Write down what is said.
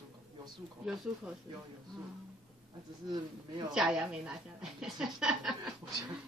有漱口。有漱口是。有漱，啊，只是没有。假牙没拿下来。我想。